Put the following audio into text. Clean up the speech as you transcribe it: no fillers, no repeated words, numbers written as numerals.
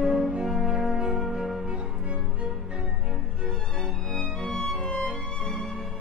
(no speech)